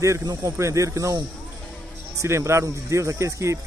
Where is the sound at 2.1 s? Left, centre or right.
Right.